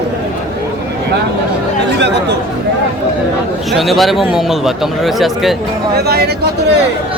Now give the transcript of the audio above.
শনিবার এবং মঙ্গলবার। তো আমরা রয়েছে আজকে।